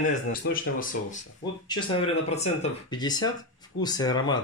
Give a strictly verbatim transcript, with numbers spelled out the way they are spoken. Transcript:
Майонезно-чесночного соуса. Вот, честно говоря, на процентов пятьдесят вкус и аромат.